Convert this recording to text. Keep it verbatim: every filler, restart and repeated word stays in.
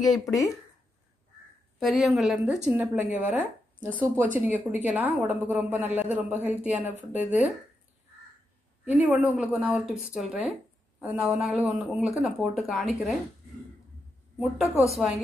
இப்படி பெரியவங்கள்லேருந்து சின்ன பிள்ளைங்க வர இந்த சூப் வச்சு நீங்கள் குடிக்கலாம். உடம்புக்கு ரொம்ப நல்லது, ரொம்ப ஹெல்த்தியான ஃபுட்டு இது. இனி ஒன்று உங்களுக்கு நான் ஒரு டிப்ஸ் சொல்கிறேன். அது நான் நாங்களும் ஒன்று உங்களுக்கு நான் போட்டு காணிக்கிறேன். முட்டைக்கோஸ் வாங்கி.